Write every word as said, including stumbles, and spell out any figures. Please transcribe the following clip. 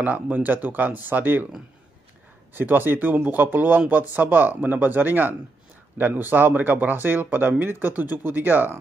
Menjatuhkan Saddil. Situasi itu membuka peluang buat Sabah menambah jaringan dan usaha mereka berhasil pada minit ke tujuh puluh tiga.